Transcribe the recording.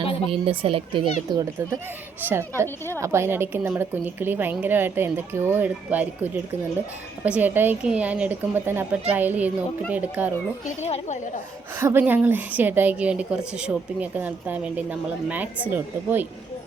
വീണ്ടും സെലക്ട് ചെയ്തെടുത്ത് കൊടുത്തത് ഷർട്ട്. അപ്പോൾ അതിനിടയ്ക്ക് നമ്മുടെ കുഞ്ഞിക്കിളി ഭയങ്കരമായിട്ട് എന്തൊക്കെയോ വാരിക്കൂരി എടുക്കുന്നുണ്ട്. അപ്പോൾ ചേട്ടായിക്ക് ഞാൻ എടുക്കുമ്പോൾ തന്നെ അപ്പോൾ ട്രയൽ ചെയ്ത് നോക്കിയിട്ടേ എടുക്കാറുള്ളൂ. അപ്പോൾ ഞങ്ങൾ ചേട്ടായിക്ക് വേണ്ടി കുറച്ച് ഷോപ്പിംഗ് ഒക്കെ നടത്താൻ വേണ്ടി നമ്മൾ മാക്സിലോട്ട് പോയി.